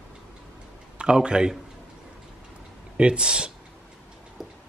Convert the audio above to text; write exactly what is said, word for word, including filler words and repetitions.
Okay. It's